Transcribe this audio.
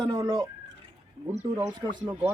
Guntur అవుట్స్కర్ట్స్లో.